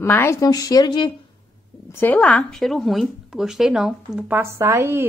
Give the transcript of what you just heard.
Mas tem um cheiro de, sei lá, cheiro ruim. Gostei não. Vou passar e